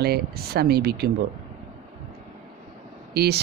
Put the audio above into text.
സമീപിക്കുമ്പോൾ.